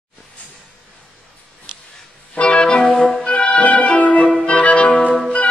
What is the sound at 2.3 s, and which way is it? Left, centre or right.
Music, left.